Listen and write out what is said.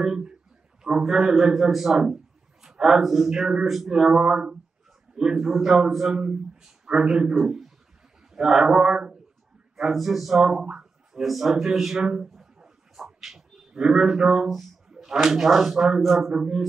Konkani Lekhak Sangh has introduced the award in 2022. The award consists of a citation, memento, and cash prize of Rs.